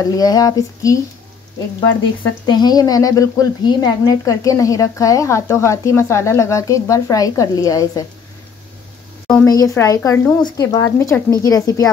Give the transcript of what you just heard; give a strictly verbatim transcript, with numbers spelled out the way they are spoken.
लिया है। आप इसकी एक बार देख सकते हैं, ये मैंने बिल्कुल भी मैरिनेट करके नहीं रखा है, हाथों हाथ ही मसाला लगा के एक बार फ्राई कर लिया है इसे। तो मैं ये फ्राई कर लूँ, उसके बाद मैं चटनी की रेसिपी।